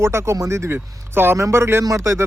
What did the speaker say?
Vote ಹಾಕೊಂಡ್ ಬಂದಿದ್ದೀವಿ. So ಆ ಮೆಂಬರ್ಗಳು ಏನು ಮಾಡ್ತಾ ಇದ್ದಾರೆ?